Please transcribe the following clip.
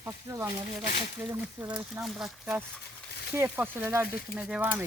Fasulye olanları ya da fasulyeli mısırları falan bırakacağız ki fasulyeler döküme devam ediyor.